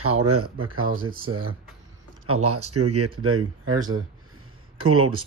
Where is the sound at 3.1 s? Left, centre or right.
Right.